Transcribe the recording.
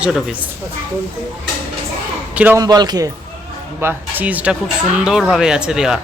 ছোটো পিস। কীরকম বল খেয়ে? বাহ, চিজটা খুব সুন্দরভাবে আছে দেওয়া।